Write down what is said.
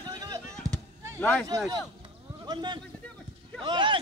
Nice, nice.